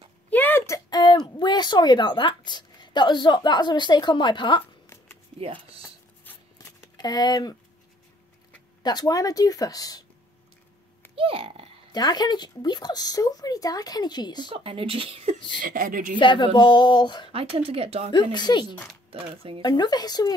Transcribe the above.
Yeah, we're sorry about that. That was a mistake on my part. Yes. That's why I'm a doofus. Yeah. Dark energy. We've got so many dark energies. We've got energy. Energy. Feather ball. I tend to get dark energies and the thing. Another Hisuian.